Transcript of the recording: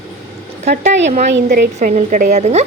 கட்டாயமாக இந்த rate final கிடையாதுங்க.